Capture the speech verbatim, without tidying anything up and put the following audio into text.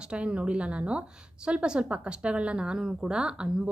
ಕಷ್ಟ ಏನು ನೋಡಿಲ್ಲ ನಾನು. ಸ್ವಲ್ಪ ಸ್ವಲ್ಪ ಕಷ್ಟಗಳನ್ನ ನಾನು ಕೂಡ ಅನುಭವ.